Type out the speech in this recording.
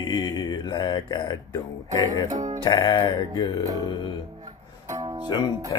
Like I don't have a tiger. Sometimes.